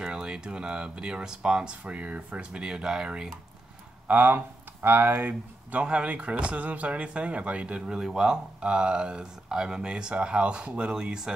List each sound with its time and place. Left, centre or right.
0.0 s speech: centre
2.6 s speech: centre
4.1 s speech: right
5.8 s speech: right